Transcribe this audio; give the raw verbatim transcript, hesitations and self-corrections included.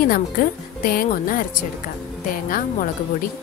ഇനി നമുക്ക് തേങ്ങ ഒന്ന് അരച്ചെടുക്കാം. തേങ്ങ, മുളക് പൊടി.